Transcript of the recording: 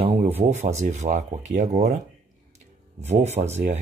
Então eu vou fazer vácuo aqui agora, vou fazer a